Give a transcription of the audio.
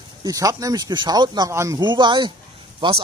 Ich habe nämlich geschaut nach einem Huawei, was